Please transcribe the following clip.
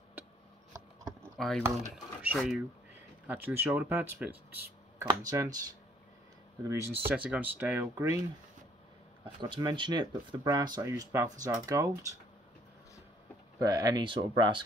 I will show you how to do the shoulder pads, but it's common sense. We're going to be using Cetagan Stale Green. I forgot to mention it, but for the brass I used Balthasar Gold. But any sort of brass